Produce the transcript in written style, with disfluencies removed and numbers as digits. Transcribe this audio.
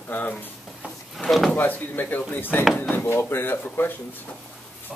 Coach will ask you to make an opening statement, and then we'll open it up for questions.